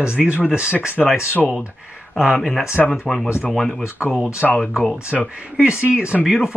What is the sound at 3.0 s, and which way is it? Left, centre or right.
Speech, centre.